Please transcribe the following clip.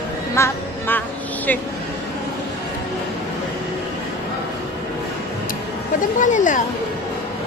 M ap mache. Kote m prale la?